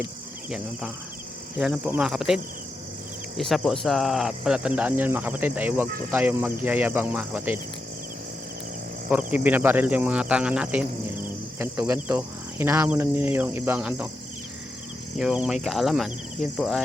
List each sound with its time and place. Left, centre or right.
1.5 s speech: centre
9.0 s speech: centre
15.2 s speech: centre